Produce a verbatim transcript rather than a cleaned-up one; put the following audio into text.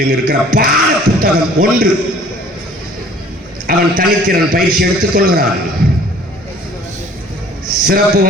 இருக்கிற பாட புத்தகம் ஒன்று. அவன் தனித்திறன் பயிற்சி எடுத்துக் கொள்கிறான். சிறப்பு.